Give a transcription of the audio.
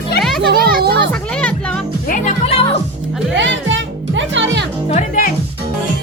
सगळे हात लावा, सगळे हात लावा. हे नको लावू. दे, दे, दे, शौर्य. सॉरी दे.